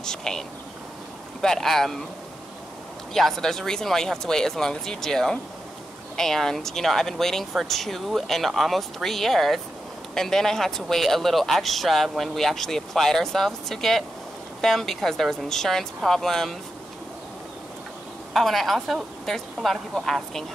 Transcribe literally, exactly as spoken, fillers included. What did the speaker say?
Pain. But um, yeah, so there's a reason why you have to wait as long as you do. And, you know, I've been waiting for two and almost three years. And then I had to wait a little extra when we actually applied ourselves to get them because there was insurance problems. Oh, and I also, there's a lot of people asking.